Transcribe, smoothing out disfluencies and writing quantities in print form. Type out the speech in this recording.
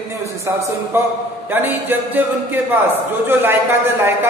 उस हिसाब से उनको, यानी जब जब उनके पास जो जो लायका।